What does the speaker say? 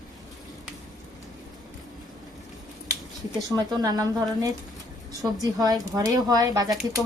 শীতের সময় তো নানান ধরনের সবজি হয়, ঘরেও হয়, বাজার থেকেও।